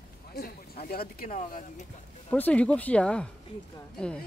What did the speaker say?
아, 내가 늦게 나와가지고. 벌써 7시야. 그러니까. 예.